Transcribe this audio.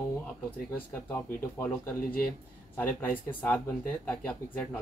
हूँ। आप लोग से रिक्वेस्ट करता हूँ आप वीडियो फॉलो कर लीजिए, सारे प्राइस के साथ बनते हैं ताकि आपको एग्जैक्ट नॉलेज।